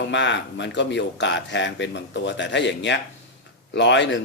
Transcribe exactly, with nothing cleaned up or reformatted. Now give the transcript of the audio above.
มากๆ มันก็มีโอกาสแทงเป็นบางตัว แต่ถ้าอย่างเงี้ย ร้อยหนึ่ง